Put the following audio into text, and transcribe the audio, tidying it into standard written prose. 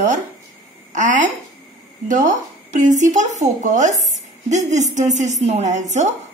And the principal focus, this distance is known as a